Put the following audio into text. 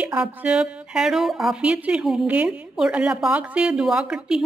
आप सब खैर आफ़ियत से होंगे और अल्लाह पाक से दुआ करती हूँ।